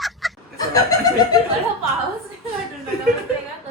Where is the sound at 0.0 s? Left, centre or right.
Centre.